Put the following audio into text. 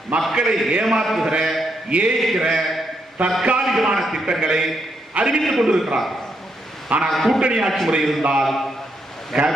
மக்களை ஏமாற்றுகிற, ஏய்க்கிற தற்காலிகமான திட்டங்களை அறிவித்துக் கொண்டிருக்கிறார். ஆனால் கூட்டணி ஆட்சி முறை இருந்தால்.